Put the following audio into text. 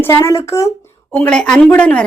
சேனலுக்கு உங்களை அன்புடன்.